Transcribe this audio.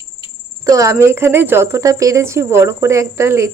তো আমি এখানে যতটা পেরেছি বড় করে একটা লেচি।